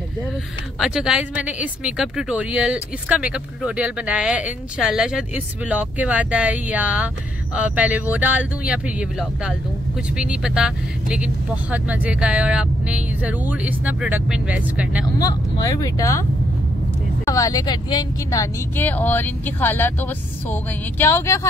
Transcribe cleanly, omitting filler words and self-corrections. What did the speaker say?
अच्छा गाइज, मैंने इस मेकअप ट्यूटोरियल, इसका मेकअप ट्यूटोरियल बनाया है। इंशाल्लाह शायद इस व्लॉग के बाद आए या पहले वो डाल दूं या फिर ये व्लॉग डाल दूं, कुछ भी नहीं पता, लेकिन बहुत मज़े का है और आपने ज़रूर इस ना प्रोडक्ट में इन्वेस्ट करना है। उम्मा मर बेटा हवाले कर दिया इनकी नानी के, और इनकी खाला तो बस सो गई है। क्या हो गया?